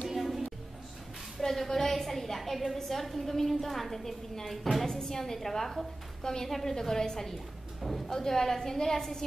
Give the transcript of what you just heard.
Protocolo de salida. El profesor, 5 minutos antes de finalizar la sesión de trabajo, comienza el protocolo de salida. Autoevaluación de la sesión.